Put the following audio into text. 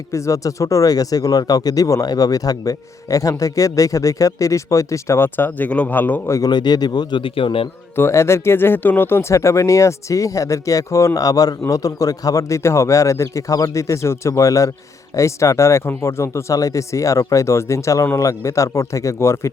Piece বাচ্চা ছোট রয়ে গেছে, এগুলো আর কাউকে দিব না, এভাবেই থাকবে। এখান থেকে দেখে দেখে 30-35টা বাচ্চা যেগুলো ভালো ওইগুলোই দিয়ে দিব যদি কেউ নেন। তো এদেরকে যেহেতু নতুন সেটআপে নিয়ে আসছি, এদেরকে এখন আবার নতুন করে খাবার দিতে হবে। আর এদেরকে খাবার দিতেছে হচ্ছে ব্রয়লার এই স্টার্টার এখন পর্যন্ত চালাইতেছি, আরও প্রায় 10 দিন চালানো লাগবে। তারপর থেকে গোয়ার ফিড।